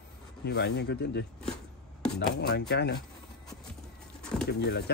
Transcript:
Như vậy nha cô chú anh chị. Mình đóng lại một cái nữa. Nói chung vậy là chắc.